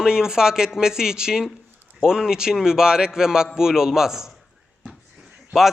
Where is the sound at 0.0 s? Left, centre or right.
Centre.